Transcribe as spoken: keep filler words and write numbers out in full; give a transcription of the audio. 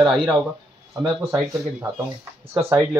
आ ही रहा होगा। अब मैं आपको साइड करके दिखाता हूँ इसका साइड।